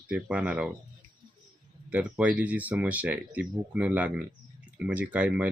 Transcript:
ते पाहणार आहोत. तर पहिली जी समस्या आहे ती भूक न लागणे, म्हणजे काही महिला.